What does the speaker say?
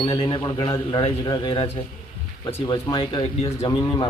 એને લઈને પણ ઘણા લડાઈ ઝઘડા કર્યા છે. પછી વચમાં એક દિવસ જમીનની.